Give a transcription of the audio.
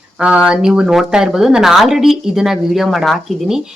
ನೀವು ನೋಡ್ತಾ ಇರ್ಬೋದು, ನಾನು ಆಲ್ರೆಡಿ ಇದನ್ನ ವಿಡಿಯೋ ಮಾಡಿ ಹಾಕಿದ್ದೀನಿ.